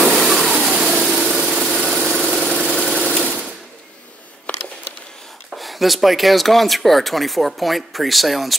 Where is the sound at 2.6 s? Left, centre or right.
Centre.